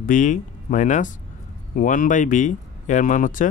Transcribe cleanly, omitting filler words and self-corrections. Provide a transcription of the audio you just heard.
B minus 1 by B এর মান হচ্ছে।